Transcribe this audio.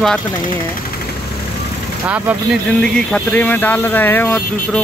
बात नहीं है। आप अपनी ज़िंदगी खतरे में डाल रहे हैं और दूसरों।